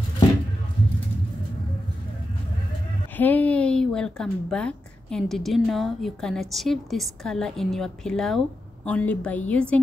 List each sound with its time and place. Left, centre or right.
3.2 s a woman's voice: centre